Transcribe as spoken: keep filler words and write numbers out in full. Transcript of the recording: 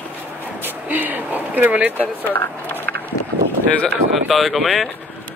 Que le molesta el sol. He saltado de comer.